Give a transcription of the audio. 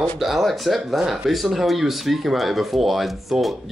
I'll accept that. Based on how you were speaking about it before, I thought